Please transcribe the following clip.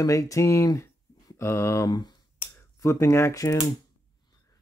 M18, flipping action.